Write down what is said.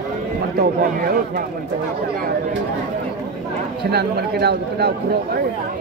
มันโตพอเมีย มันโต ฉะนั้นมันกระเดากระเดากรอกเอ้ย